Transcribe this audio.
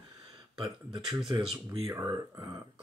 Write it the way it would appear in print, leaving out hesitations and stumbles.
But the truth is, we are.